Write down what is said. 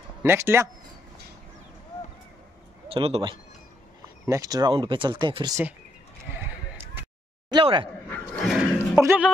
Next लिया। चलो तो भाई नेक्स्ट राउंड पे चलते हैं फिर से। ले हो रहा है।